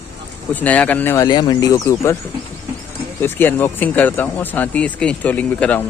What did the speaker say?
कुछ नया करने वाले हैं हम इंडिगो के ऊपर, तो इसकी अनबॉक्सिंग करता हूँ और साथ ही इसके इंस्टॉलिंग भी कराऊंगा।